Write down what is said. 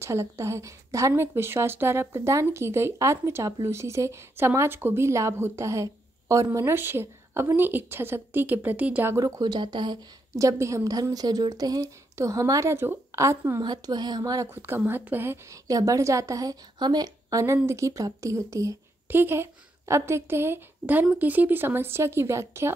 अच्छा लगता है। धार्मिक विश्वास द्वारा प्रदान की गई आत्म चापलूसी से समाज को भी लाभ होता है और मनुष्य अपनी इच्छा शक्ति के प्रति जागरूक हो जाता है। जब भी हम धर्म से जुड़ते हैं तो हमारा जो आत्म महत्व है, हमारा खुद का महत्व है, यह बढ़ जाता है, हमें आनंद की प्राप्ति होती है। ठीक है, अब देखते हैं धर्म किसी भी समस्या की व्याख्या।